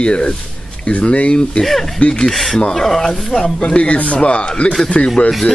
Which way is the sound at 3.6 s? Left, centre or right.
Left.